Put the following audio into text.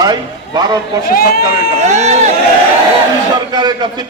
ভারতবর্ষ সরকারের কাছে, মোদী সরকারের কাছে।